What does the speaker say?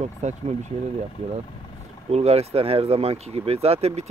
Çok saçma bir şeyler yapıyorlar. Bulgaristan her zamanki gibi. Zaten bir